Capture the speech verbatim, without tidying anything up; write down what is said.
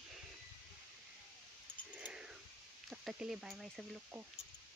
तब तक के लिए बाय बाय सभी लोग को।